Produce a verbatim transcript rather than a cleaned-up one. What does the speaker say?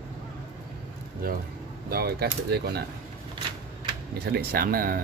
Rồi, đo các sợi dây còn lại. Mình xác định xám là.